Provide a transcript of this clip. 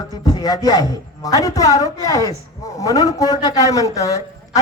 फिर्यादी आहे आणि तू आरोपी आहेस, म्हणून कोर्ट काय म्हणतंय?